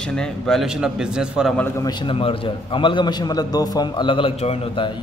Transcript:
है valuation of business for amalgamation and merger. Amalgamation मतलब दो फर्म अलग अलग जॉइंट होता है।